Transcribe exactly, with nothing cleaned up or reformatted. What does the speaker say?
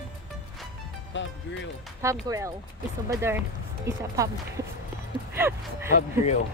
Pub grill. Pub grill. It's over there. It's a pub grill. Pub grill.